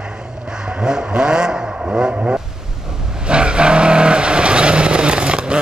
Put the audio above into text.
(no speech)